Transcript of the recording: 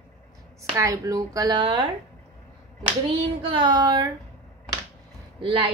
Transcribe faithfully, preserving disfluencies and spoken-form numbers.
Sky blue color, green color, light.